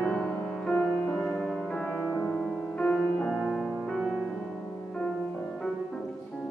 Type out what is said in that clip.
(no speech)